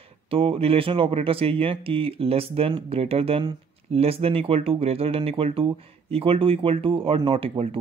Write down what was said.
तो relational operators यही है कि less than, greater than, less than equal to, greater than equal to, equal to equal to और not equal to.